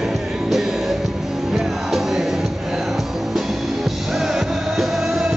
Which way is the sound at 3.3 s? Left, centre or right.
Centre.